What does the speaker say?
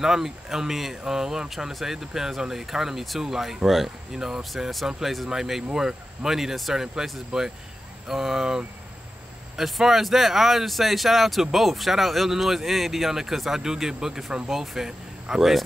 I mean, what I'm trying to say, it depends on the economy too. Like, you know what I'm saying? Some places might make more money than certain places, but as far as that, I just say shout out to both. Shout out Illinois and Indiana, because I do get bookings from both, and I